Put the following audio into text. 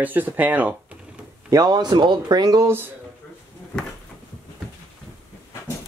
It's just a panel. Y'all want some old Pringles?